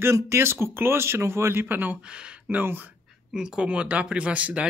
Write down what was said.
Gigantesco closet, não vou ali para não incomodar a privacidade.